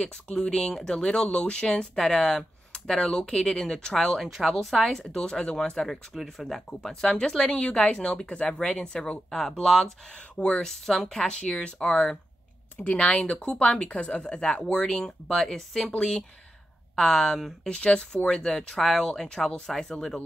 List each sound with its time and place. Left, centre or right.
0.0 s speech: centre
4.2 s speech: centre
5.0 s speech: centre
10.1 s speech: centre
10.7 s speech: centre
15.4 s speech: centre
16.0 s speech: centre